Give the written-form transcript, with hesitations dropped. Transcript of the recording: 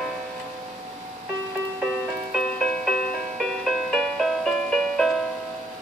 (no speech)